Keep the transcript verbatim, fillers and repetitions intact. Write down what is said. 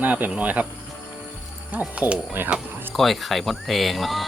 หน้าเปลี่ยนน้อยครับ โอ้โหนี่ครับก้อยไข่มดแดงนะครับ